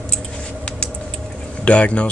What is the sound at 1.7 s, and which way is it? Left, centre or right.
Speech, left.